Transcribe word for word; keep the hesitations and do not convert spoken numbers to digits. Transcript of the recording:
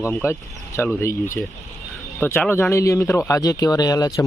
કામકાજ ચાલુ થઈ ગયું છે. તો ચાલો જાણી લઈએ મિત્રો, આજે કેવા રહેલા છે.